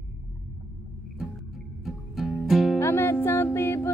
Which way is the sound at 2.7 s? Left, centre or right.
Left.